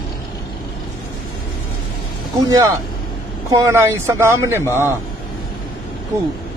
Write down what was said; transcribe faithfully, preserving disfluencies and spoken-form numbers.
အခုညခုနစ်နာရီဆယ့်ငါးမိနစ်မှာခု။